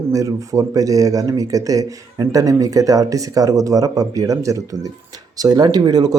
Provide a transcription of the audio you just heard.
మీరు ఫోన్పే చేయగానే మీకైతే వెంటనే మీకైతే ఆర్టీసీ కార్గో ద్వారా పంపించడం జరుగుతుంది. సో ఇలాంటి వీడియోల.